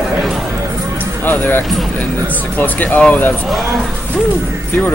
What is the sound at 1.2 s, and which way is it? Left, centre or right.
Speech, left.